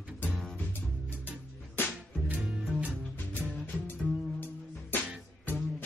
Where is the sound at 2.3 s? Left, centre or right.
Centre.